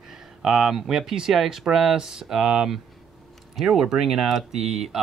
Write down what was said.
We have PCI Express. Here we're bringing out the